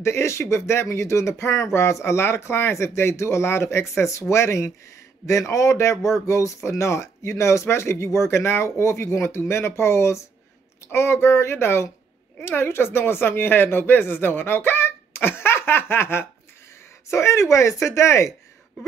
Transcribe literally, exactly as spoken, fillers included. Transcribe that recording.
The issue with that when you're doing the perm rods, a lot of clients, if they do a lot of excess sweating, then all that work goes for naught, you know, especially if you're working out or if you're going through menopause. Oh, girl, you know, you know, you're just doing something you had no business doing, okay? So anyways, today,